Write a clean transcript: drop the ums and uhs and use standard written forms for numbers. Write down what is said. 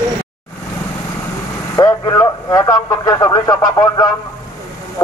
हे जिल्लो हें काम तुमचे सगळीं शॉपां बंद जावन.